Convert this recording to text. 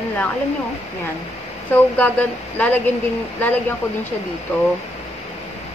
Lang, alam nyo, yan. So, lalagyan ko din siya dito.